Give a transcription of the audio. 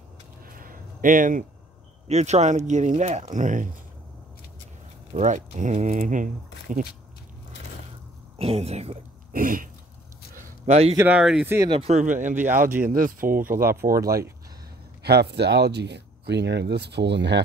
And you're trying to get him down, right? Right. Mm-hmm. Exactly. Now you can already see an improvement in the algae in this pool because I poured like half the algae cleaner in this pool and half.